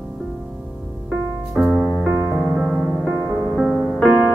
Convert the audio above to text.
(no speech)